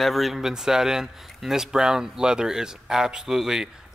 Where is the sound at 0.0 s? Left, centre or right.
Centre.